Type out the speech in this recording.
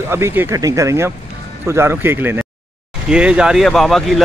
अभी cake cutting करेंगे हम, तो जा रहा हूँ केक लेने। ये जा रही है बाबा की।